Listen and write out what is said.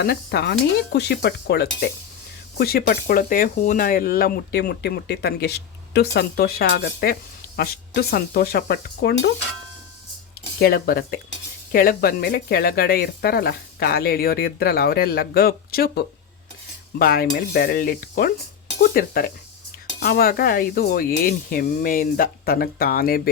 ತನಗೆ ತಾನೇ ಖುಷಿ ಪಟ್ಕೊಳ್ಳುತ್ತೆ, ಖುಷಿ ಪಟ್ಕೊಳ್ಳುತ್ತೆ. ಹೂನ ಎಲ್ಲ ಮುಟ್ಟಿ ಮುಟ್ಟಿ ಮುಟ್ಟಿ ತನಗೆಷ್ಟು ಸಂತೋಷ ಆಗುತ್ತೆ ಅಷ್ಟು ಸಂತೋಷ ಪಟ್ಕೊಂಡು ಕೆಳಗೆ ಬರುತ್ತೆ. ಕೆಳಗೆ ಬಂದಮೇಲೆ ಕೆಳಗಡೆ ಇರ್ತಾರಲ್ಲ, ಕಾಲು ಎಳೆಯೋರು ಇದ್ರಲ್ಲ, ಅವರೆಲ್ಲ ಗಪ್ ಚುಪ್ ಬಾಯಿ ಮೇಲೆ ಬೆರಳಿಟ್ಕೊಂಡು ಕೂತಿರ್ತಾರೆ. ಆವಾಗ ಇದು ಏನು ಹೆಮ್ಮೆಯಿಂದ ತನಗೆ ತಾನೇ.